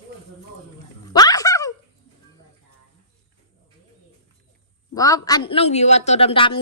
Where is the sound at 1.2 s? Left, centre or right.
Centre.